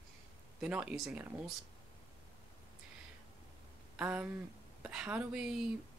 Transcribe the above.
They're not using animals. But how do we